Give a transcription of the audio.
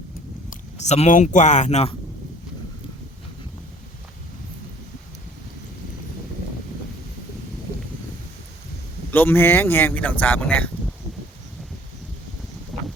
ชั่วโมงกว่าเนาะ ลมแฮงแฮงพี่น้องจ๋า เบิ่งแหน่